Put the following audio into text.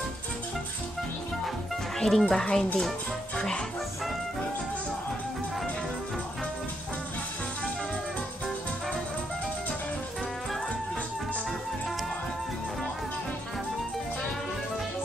Hiding behind the grass.